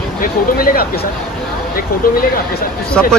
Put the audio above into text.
एक फोटो मिलेगा आपके साथ? एक फोटो मिलेगा आपके साथ? सबको।